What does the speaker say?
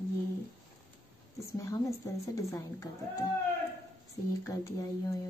ये इसमें हम इस तरह से डिज़ाइन कर देते हैं। जैसे ये कर दिया, यूँ यूँ।